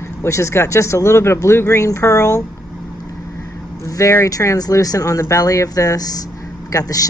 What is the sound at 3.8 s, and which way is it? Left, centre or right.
Vehicle, left.